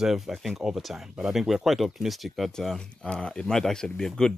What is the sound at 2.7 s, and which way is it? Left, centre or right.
Speech, left.